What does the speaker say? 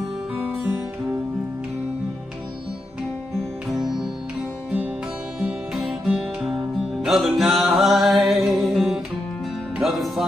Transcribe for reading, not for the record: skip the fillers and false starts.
Another night, another fire.